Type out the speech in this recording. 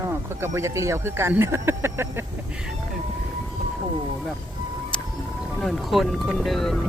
ข้อยก็บ่อยากเลี้ยวคือกัน โอ้โห แบบ เหมือนคนเดิน